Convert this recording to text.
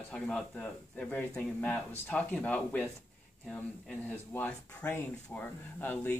Talking about the very thing Matt was talking about with him and his wife praying for Lee.